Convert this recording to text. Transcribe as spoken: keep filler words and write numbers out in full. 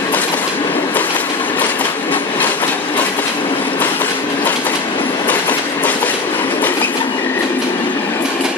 (no speech)